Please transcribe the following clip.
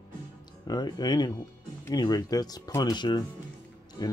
All right, at any rate, that's Punisher. And